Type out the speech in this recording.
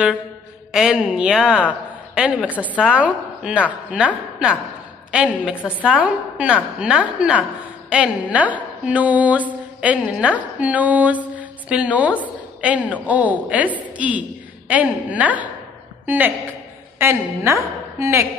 N, yeah. N makes a sound. Na, na, na. N makes a sound. Na, na, na. N, na, nose. N, na, nose. Spell nose. N O S E. N, na, neck. N, na, neck.